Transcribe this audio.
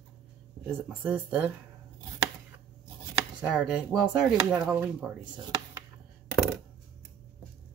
Visit my sister. Saturday. Well, Saturday we had a Halloween party, so.